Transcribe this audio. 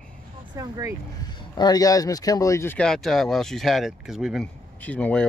All sound great. Alrighty guys, Miss Kimberly just got, well, she's had it because she's been way